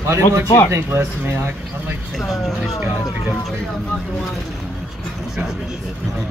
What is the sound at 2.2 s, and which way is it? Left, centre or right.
Speech, centre.